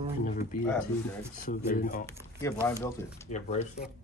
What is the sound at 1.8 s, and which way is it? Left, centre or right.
Speech, left.